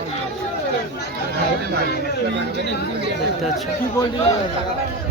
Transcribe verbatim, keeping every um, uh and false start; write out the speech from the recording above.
দেখতে পাচ্ছ।